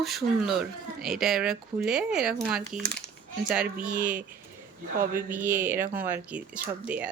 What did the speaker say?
সুন্দর। এটা এবার খুলে এরকম আর কি, যার বিয়ে কবে বিয়ে এরকম আর কি সব দেয়া।